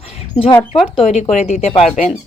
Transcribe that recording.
ঝটপট তৈরি করে দিতে পারবেন।